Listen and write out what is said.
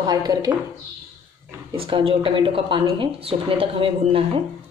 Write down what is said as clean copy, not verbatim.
High करके इसका जो टमाटो का पानी है सूखने तक हमें भुनना है।